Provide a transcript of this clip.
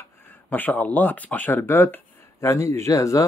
ما شاء الله، تصبح شربات يعني جاهزة.